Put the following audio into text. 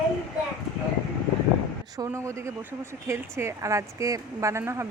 সৌনক ওদিকে বসে বসে খেলছে। আর আজকে বানানো হবে।